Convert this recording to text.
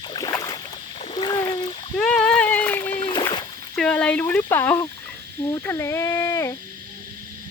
เฮ้ยเฮ้ยเจออะไรรู้หรือเปล่า งูทะเล